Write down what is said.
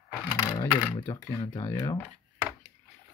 Voilà, il y a le moteur qui est à l'intérieur.